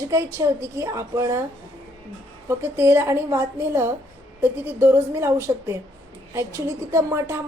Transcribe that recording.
काय इच्छा होती की आपण फक्त तेल आणि वात नेलं तर तिथे दररोज मी लावू शकते. ॲक्च्युली तिथं मठा.